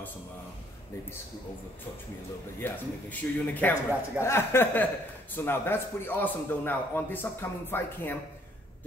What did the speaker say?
Awesome. Maybe scoot over, touch me a little bit. Yes, making sure you're in the camera. Gotcha. So now that's pretty awesome though. Now on this upcoming fight camp,